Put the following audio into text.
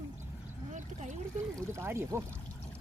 കൈ കൊടുക്കുന്നു. ഒരു കാര്യം. ഓ.